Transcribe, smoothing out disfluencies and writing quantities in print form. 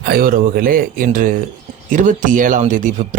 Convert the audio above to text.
அயோரவுகளே, இன்று 27ஆம் தேதி.